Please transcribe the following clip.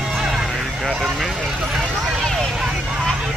You got the mayor.